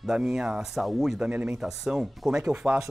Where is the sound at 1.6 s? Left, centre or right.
Centre.